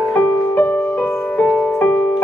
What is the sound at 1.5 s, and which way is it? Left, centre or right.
Music, left.